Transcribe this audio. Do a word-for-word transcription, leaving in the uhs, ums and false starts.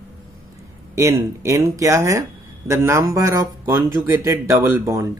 N N क्या है? The number of conjugated double bond.